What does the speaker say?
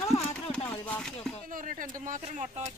മാത്രം ഇട്ടാൽ മതി, ബാക്കിയൊക്കെ എന്ന് പറഞ്ഞിട്ട് എന്തുമാത്രം മുട്ട.